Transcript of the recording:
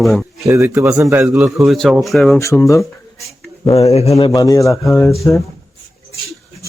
এই দেখতে পাচ্ছেন টাইলস গুলো খুবই চমৎকার এবং সুন্দর, এখানে বানিয়ে রাখা হয়েছে।